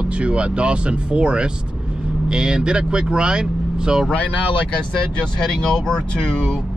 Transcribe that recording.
To Dawson Forest and did a quick ride. So right now, like I said, just heading over to